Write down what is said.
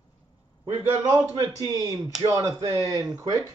We've got an Ultimate Team, Jonathan Quick.